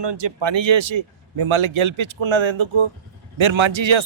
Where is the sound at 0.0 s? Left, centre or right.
Right.